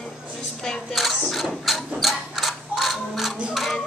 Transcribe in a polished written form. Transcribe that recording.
Just play with this. And